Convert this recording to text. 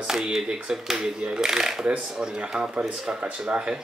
से ये देख सकते हो, ये दिया गया एक प्रेस और यहाँ पर इसका कचरा है।